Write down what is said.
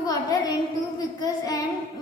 Water in two beakers and